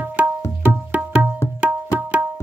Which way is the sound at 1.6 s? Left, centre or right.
Centre.